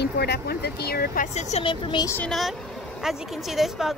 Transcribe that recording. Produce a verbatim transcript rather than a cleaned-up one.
Ford F one fifty you requested some information on. As you can see, there's fog.